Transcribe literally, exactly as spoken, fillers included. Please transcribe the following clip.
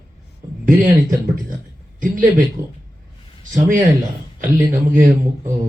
ಬಿರಿಯಾನಿ ತಂದ್ಬಿಟ್ಟಿದ್ದಾನೆ. ತಿನ್ನಲೇಬೇಕು, ಸಮಯ ಇಲ್ಲ ಅಲ್ಲಿ ನಮಗೆ.